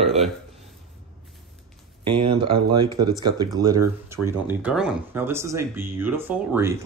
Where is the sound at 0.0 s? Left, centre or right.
Centre.